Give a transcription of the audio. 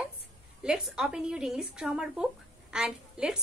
Let's open your English grammar book and let's